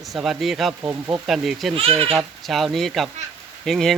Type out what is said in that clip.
สวัสดีครับผมพบกันอีกเช่นเคยครับเช้านี้กับเฮงเฮง。